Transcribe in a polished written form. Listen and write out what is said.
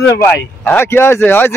ভাই। হ্যাঁ, কি হয়েছে? হয়েছে।